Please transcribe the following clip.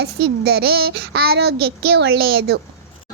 ಬಳಸಿದರೆ ಆರೋಗ್ಯಕ್ಕೆ ಒಳ್ಳೆಯದು.